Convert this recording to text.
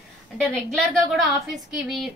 అంటే రెగ్యులర్ గా కూడా ఆఫీస్ కి ఇవి.